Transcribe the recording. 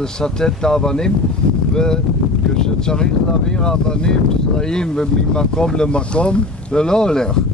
לסתת את האבנים, וכשצריך להעביר אבנים, סלעים ממקום למקום, זה לא הולך.